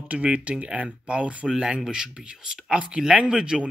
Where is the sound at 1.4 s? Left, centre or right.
Right.